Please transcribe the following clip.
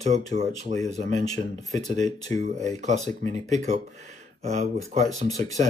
Torqeedo actually, as I mentioned, fitted it to a classic Mini pickup with quite some success.